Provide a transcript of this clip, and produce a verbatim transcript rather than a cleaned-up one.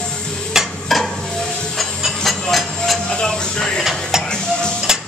I thought for sure you were gonna be like.